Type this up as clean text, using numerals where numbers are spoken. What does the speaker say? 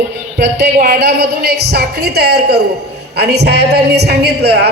प्रत्येक वार्डामधून एक साखळी तयार करू. आणि साहेबांनी सांगितलं.